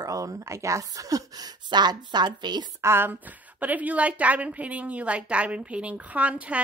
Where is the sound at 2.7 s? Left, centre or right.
Right.